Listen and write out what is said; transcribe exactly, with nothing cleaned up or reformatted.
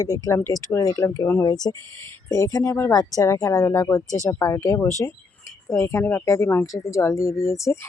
দেখলাম, টেস্ট করে দেখলাম কেমন হয়েছে। তো এখানে আবার বাচ্চারা খেলাধুলা করছে সব পার্কে বসে। তো এখানে বাপিয়াদি মাংসতে জল দিয়ে দিয়েছে।